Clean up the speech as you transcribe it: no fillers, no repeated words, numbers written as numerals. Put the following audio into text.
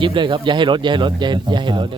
ยิบเลยครับ อย่าให้ลด อย่าให้ลด อย่าให้ลด.